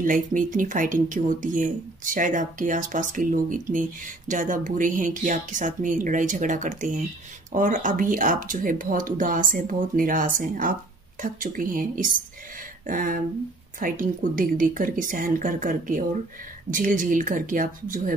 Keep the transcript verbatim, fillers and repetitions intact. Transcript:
Life में इतनी fighting क्यों होती है, शायद आपके आसपास के लोग इतने ज़्यादा बुरे हैं कि आपके साथ में लड़ाई झगड़ा करते हैं। और अभी आप जो है बहुत उदास हैं, बहुत निराश हैं, आप थक चुके हैं इस फाइटिंग को देख देख करके, सहन कर करके और झेल झेल करके आप जो है।